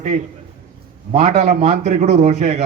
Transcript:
మాటల మాంత్రికుడు రోశయ్య గారు.